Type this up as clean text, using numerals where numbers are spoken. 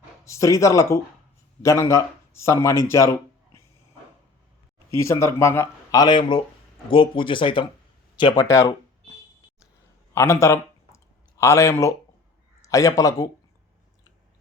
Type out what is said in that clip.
శ్రీధర్లకు ఘనంగా సన్మానించారు. ఈ సందర్భంగా ఆలయంలో గోపూజ సైతం చేపట్టారు. అనంతరం ఆలయంలో అయ్యప్పలకు.